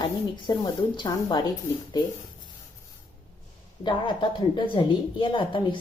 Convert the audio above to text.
आणि मिक्सरमधून छान बारीक निघते. डाळ आता थंड झाली, याला आता मिक्सर.